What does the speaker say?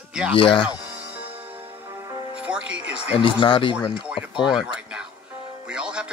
Yeah, I know. Forky is the And he's not even a toy to Bonnie fork. right now. We all have to.